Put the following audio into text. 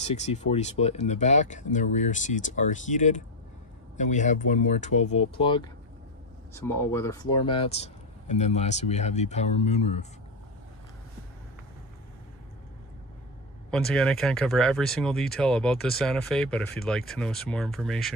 60-40 split in the back, and the rear seats are heated. Then we have one more 12-volt plug, some all-weather floor mats, and then lastly we have the power moonroof. Once again, I can't cover every single detail about this Santa Fe, but if you'd like to know some more information,